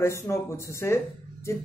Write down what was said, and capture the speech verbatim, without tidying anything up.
પ્રશ્નો પૂછશે.